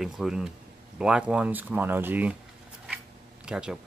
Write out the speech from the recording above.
Including black ones. Come on, LG. Catch up.